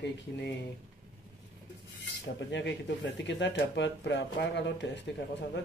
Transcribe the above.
Kayak gini. Dapatnya kayak gitu. Berarti kita dapat berapa kalau DS301?